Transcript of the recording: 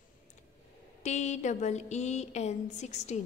TEEN 16.